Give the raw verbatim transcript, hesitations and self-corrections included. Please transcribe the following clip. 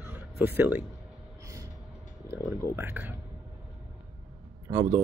Fulfilling. I want to go back.